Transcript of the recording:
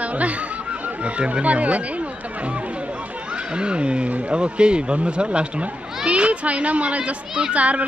त्यहाँ पनि आउँला। अनि अब केही भन्नु छ लास्टमा? केही छैन, मलाई जस्तो 4 वर्ष।